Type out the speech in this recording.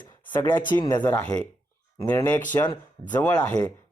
सगळ्याची नजर आहे. निर्णय क्षण जवळ आहे.